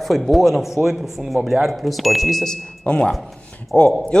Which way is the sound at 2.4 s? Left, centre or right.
Centre.